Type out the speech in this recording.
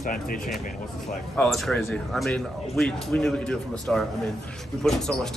Time state champion. What's this like? Oh, it's crazy. I mean, we knew we could do it from the start. I mean, we put in so much